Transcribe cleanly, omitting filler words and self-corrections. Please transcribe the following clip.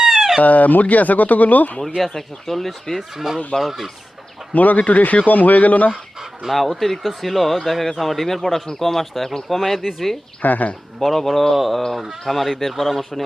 মুরগি আছে কতগুলো? মুরগি আছে 140 পিস, মোরগ 12 পিস। মোরগ একটু রেশিও কম হয়ে গেল না? না, অতিরিক্ত ছিল, দেখা গেছে আমার ডিমের প্রোডাকশন কম আসতো, এখন কমাই দিছি। হ্যাঁ হ্যাঁ। বড় বড় খামারিদের পরামর্শ নিয়ে।